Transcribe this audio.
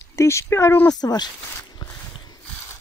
Değişik bir aroması var.